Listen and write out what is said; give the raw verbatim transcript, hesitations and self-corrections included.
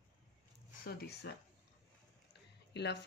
So this one ఇలా.